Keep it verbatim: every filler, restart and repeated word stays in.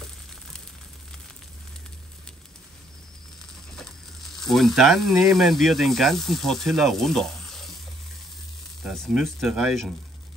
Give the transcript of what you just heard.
Und dann nehmen wir den ganzen Tortilla runter. Das müsste reichen.